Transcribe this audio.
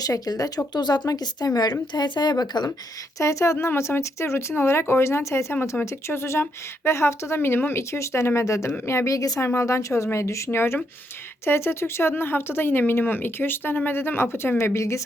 Şekilde. Çok da uzatmak istemiyorum. TYT'ye bakalım. TYT adına matematikte rutin olarak orijinal TYT matematik çözeceğim ve haftada minimum 2-3 deneme dedim. Yani Bilgi Sarmal'dan çözmeyi düşünüyorum. TYT Türkçe adına haftada yine minimum 2-3 deneme dedim. Apotem ve Bilgi